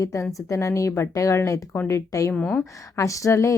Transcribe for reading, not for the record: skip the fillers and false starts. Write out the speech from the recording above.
ಅನಿಸುತ್ತೆ ನಾನು ಈ ಬಟ್ಟೆಗಳನ್ನ ಎತ್ಕೊಂಡಿದ್ದ ಟೈಮು. ಅಷ್ಟರಲ್ಲೇ.